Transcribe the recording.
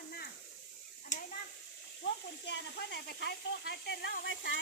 น่ะ อันไหนนะ พวงกุญแจน่ะเพิ่นไหนไปขายโต๊ะขายเต้นแล้วเอาไว้ใส่